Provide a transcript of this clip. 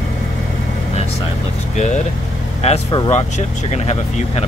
That side looks good. As for rock chips, you're gonna have a few kind of